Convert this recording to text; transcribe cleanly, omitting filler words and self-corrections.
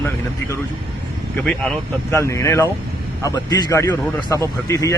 વિનંતી કરું છું કે ભાઈ, આનો તત્કાલ નિર્ણય લાવો. આ બધી જ ગાડીઓ રોડ રસ્તા પર ફરતી થઈ જાય.